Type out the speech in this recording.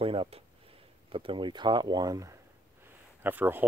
Cleanup. But then we caught one after a whole